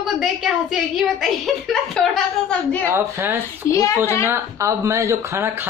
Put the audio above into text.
को देख के हंसी आएगी, बताइए इतना थोड़ा सा सब्जी। अब फ्रेंड्स ये सोचना, अब मैं जो खाना खा।